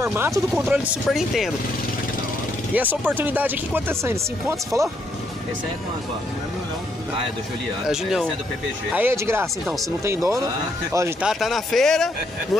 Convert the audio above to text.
Formato do controle de Super Nintendo. E essa oportunidade aqui, quanto tá saindo? 5 contos, você falou? Esse é quanto, ó? Não é meu não. Ah, é do Juliano. É Julião. Esse é do PPG. Aí é de graça, então, se não tem dono. Ah. Ó, a gente tá na feira, não.